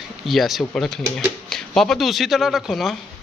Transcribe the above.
ये ऐसे ऊपर रखनी है। पापा, दूसरी तरह रखो ना।